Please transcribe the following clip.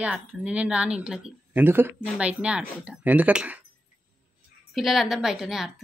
ఆడుతుంది. నేను రాను ఇంట్లోకి. ఎందుకు? నేను బయటనే ఆడుకుంటా. ఎందుకట్లా? పిల్లలందరూ బయటనే ఆడుతారు.